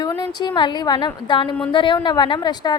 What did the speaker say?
Zoo నుంచి మళ్ళీ వనం, దాని ముందరే ఉన్న వనం రెస్టారెంట్.